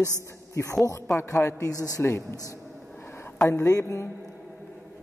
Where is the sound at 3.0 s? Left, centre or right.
Left.